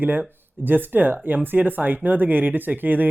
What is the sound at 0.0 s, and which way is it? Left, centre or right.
Speech, right.